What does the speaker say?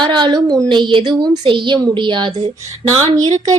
யாராலும் உன்னை எதுவும் செய்ய முடியாது. நான் இருக்க.